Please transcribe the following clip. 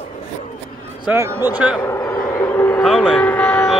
So, watch it. Howling.